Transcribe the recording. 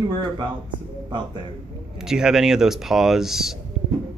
We're about there. Yeah. Do you have any of those pause?